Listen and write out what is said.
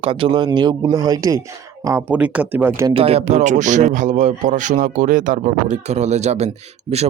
কার্যালয়ের নিয়োগগুলো হয় কি, পরীক্ষার্থী বা ক্যান্ডিডেট আপনারা অবশ্যই ভালোভাবে পড়াশোনা করে তারপর পরীক্ষার হলে যাবেন। বিষয়।